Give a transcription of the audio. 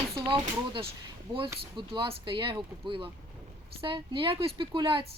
Анонсував продаж, ось, будь ласка, я його купила. Все, ніякої спекуляції.